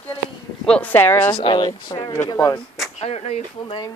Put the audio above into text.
Well, Sarah, This is really. Alex. Sarah Gillam. I don't know your full name.